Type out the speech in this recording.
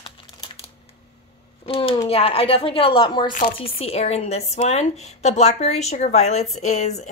Yeah, I definitely get a lot more salty sea air in this one. The Blackberry Sugar Violets is